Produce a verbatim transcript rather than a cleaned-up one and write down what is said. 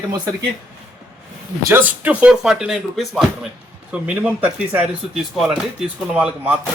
Item వచ్చేసరికి just four forty nine rupees మాత్రమే. So minimum thirty saris తీసుకోవాలండి. తీసుకున్న వాళ్ళకి మాత్రమే.